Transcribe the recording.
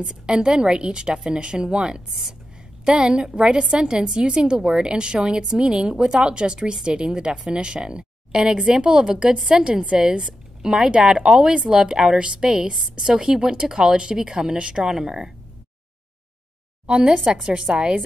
and then write each definition once. Then, write a sentence using the word and showing its meaning without just restating the definition. An example of a good sentence is, my dad always loved outer space, so he went to college to become an astronomer. On this exercise,